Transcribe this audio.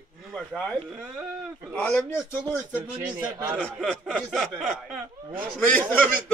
Вони вважають, але вони цілуються, ну не забирають. Не забирають. Ми їх.